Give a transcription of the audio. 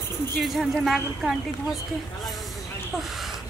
जीव झनझना गेल कांटी धंस के।